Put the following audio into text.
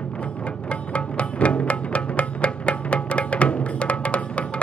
(no speech)